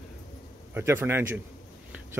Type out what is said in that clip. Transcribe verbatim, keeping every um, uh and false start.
A different engine.